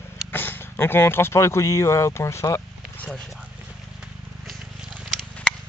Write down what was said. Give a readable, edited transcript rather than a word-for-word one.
Donc on transporte le colis, voilà, au point alpha. Ça va le faire.